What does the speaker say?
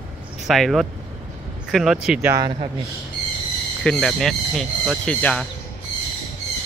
ใส่รถ ขึ้นรถฉีดยานะครับนี่ ขึ้นแบบนี้นี่รถฉีดยา